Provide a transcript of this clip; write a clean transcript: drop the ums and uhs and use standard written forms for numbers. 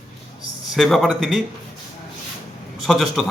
সে ব্যাপারে তিনি সচেষ্ট।